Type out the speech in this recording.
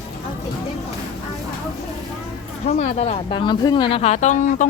เข้ามาตลาดบางน้ำผึ้งแล้วนะคะ ต้อง